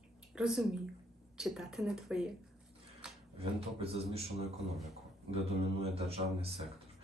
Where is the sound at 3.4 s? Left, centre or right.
Right.